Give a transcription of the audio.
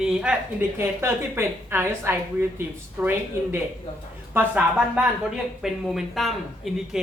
Indicator ที่เป็น RSI Relative Strength Index ภาษาบ้านๆเขาเรียกเป็น Momentum Indicator.